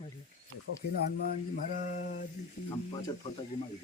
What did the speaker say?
કોખીના હનુમાનજી મહારાજ. આમ પાછળ ફરતા ઘુમાવી.